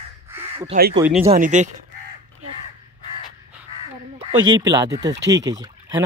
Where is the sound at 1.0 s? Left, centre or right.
Centre.